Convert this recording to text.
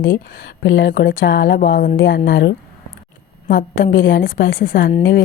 పిల్లలు కూడా చాలా బాగుంది అన్నారు. మొత్తం బిర్యానీ స్పైసెస్ అన్నీ.